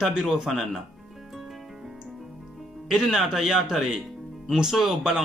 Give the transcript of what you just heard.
Tabiroo fanaŋ na. Ite naata i ye a tara musoo ye wo balaŋo.